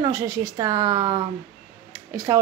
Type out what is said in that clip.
No sé si está.